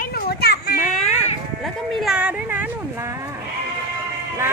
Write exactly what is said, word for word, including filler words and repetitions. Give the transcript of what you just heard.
หนูจับมา มา แล้วก็มีลาด้วยนะหนุนลา